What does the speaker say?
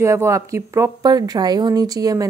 जो है वो आपकी प्रॉपर ड्राई होनी चाहिए। मैंने